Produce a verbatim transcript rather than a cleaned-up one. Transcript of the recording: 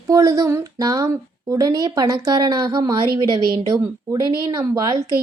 எப்பொழுதும் நாம் உடனே பணக்காரனாக மாறிவிட வேண்டும், உடனே நம் வாழ்க்கை.